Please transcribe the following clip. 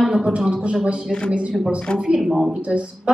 Na początku, że właściwie to my jesteśmy polską firmą i to jest